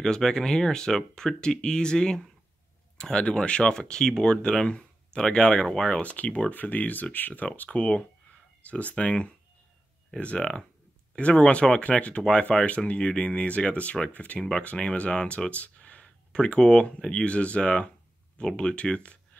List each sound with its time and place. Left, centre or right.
0.0 s speech: centre